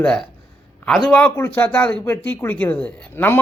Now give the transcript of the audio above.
இல்லை, அதுவாக குளித்தா தான் அதுக்கு பேர் தீ குளிக்கிறது. நம்ம.